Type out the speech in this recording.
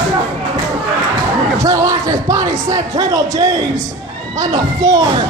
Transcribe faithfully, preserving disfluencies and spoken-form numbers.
Trying to lock his body slam Kendall James on the floor.